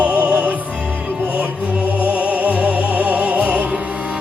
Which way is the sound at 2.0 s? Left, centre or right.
Right.